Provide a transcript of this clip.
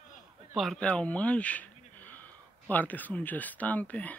O parte au măji, o parte sunt gestante.